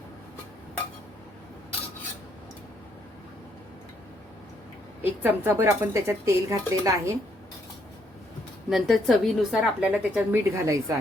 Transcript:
एक चमचाभर आपण त्याच्यात तेल घातलेलं आहे. नंतर चवीनुसार आपल्याला त्याच्यात मीठ घालायचं आहे.